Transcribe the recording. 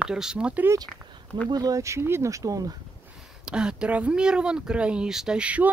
Рассмотреть, но было очевидно, что он травмирован, крайне истощен.